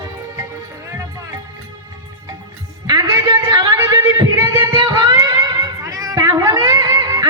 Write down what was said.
আমাকে যদি ফিরে যেতে হয় তাহলে।